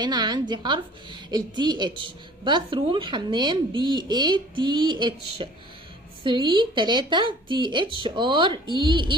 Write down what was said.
هنا عندي حرف ال TH. Bathroom حمام، BATH. 3 3 THREE.